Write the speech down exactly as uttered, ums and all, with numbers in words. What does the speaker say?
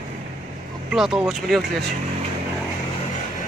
بلاطو ثمانية وثلاثين.